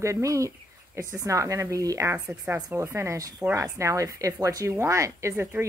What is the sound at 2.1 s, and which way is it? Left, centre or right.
Speech, centre.